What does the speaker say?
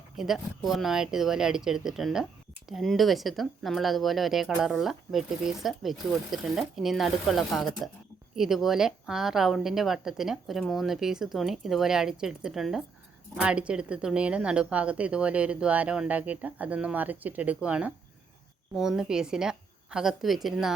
ഇത് പൂർണ്ണമായിട്ട് ഇതുപോലെ അടിച്ചെടുത്തിട്ടുണ്ട്. രണ്ട് വശത്തും നമ്മളതുപോലെ ഒരേ കളറുള്ള വെട്ട് പീസ് വെച്ച് കൊടുത്തിട്ടുണ്ട്. ഇനി നടുക്കുള്ള ഭാഗത്ത് ഇതുപോലെ ആ റൗണ്ടിന്റെ വട്ടത്തിന് ഒരു 3 പീസ് തുണി ഇതുപോലെ അടിച്ചെടുത്തിട്ടുണ്ട്. ആ അടിച്ചെടുത്ത തുണിയുടെ നടുഭാഗത്ത് ഇതുപോലെ ഒരു ദ്വാരം ഉണ്ടാക്കിയിട്ട് അതൊന്ന് മറിച്ചിട്ടെടുക്കുവാണ്. 3 പീസിന് അകത്ത് വെച്ചിരുന്ന.